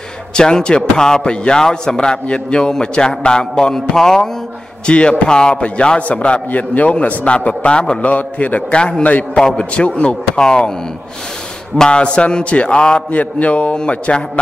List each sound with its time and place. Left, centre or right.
0.4 s a man's voice: centre
4.8 s a man's voice: left
8.1 s a man's voice: left
9.4 s a man's voice: centre
11.7 s a man's voice: centre